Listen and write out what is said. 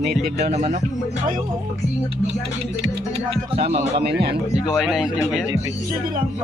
Native daw na manok. Ay, oo. Sama mo kami niyan. Hindi ko kayo naiintindihan. Sige lang.